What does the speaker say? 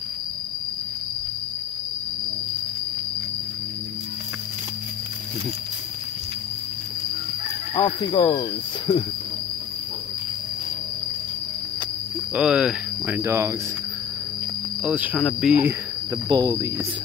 Off he goes. Oh, my dogs. I was trying to be the bullies.